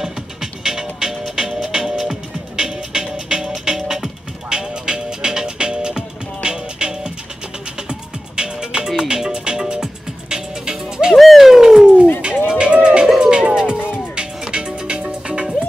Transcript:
Hey.